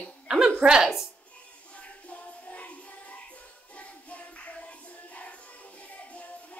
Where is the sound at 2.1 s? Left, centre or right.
Left.